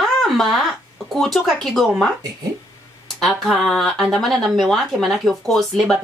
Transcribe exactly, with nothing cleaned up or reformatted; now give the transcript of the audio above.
Mama kutoka Kigoma Ehe. akaandamana na mme wake, manake of course labor.